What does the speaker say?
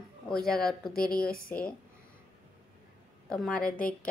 ওই জায়গা একটু দেরি হয়েছে। তো মারে দেখে।